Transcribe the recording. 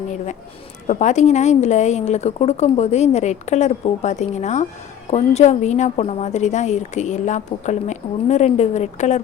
பண்ணிடுவேன். இப்போ பார்த்தீங்கன்னா இதில் எங்களுக்கு கொடுக்கும்போது இந்த ரெட் கலர் பூ பார்த்திங்கன்னா கொஞ்சம் வீணாக போன மாதிரி தான் இருக்குது. எல்லா பூக்களுமே 1-2 ரெட் கலர்.